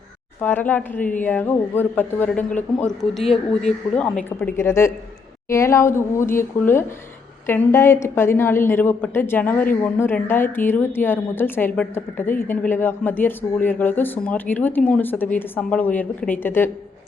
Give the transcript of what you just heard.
வரலாற்று ரீதியாக ஒவ்வொரு 10 வருடங்களுக்கும் ஒரு புதிய ஊதியக்குழு அமைக்கப்படுகிறது. ஏழாவது ஊதியக்குழு 2014இல் நிறுவப்பட்டு ஜனவரி 1, 2026 முதல் செயல்படுத்தப்பட்டது. இதன் விளைவாக மத்திய அரசு ஊழியர்களுக்கு சுமார் 23% சம்பள உயர்வு கிடைத்தது.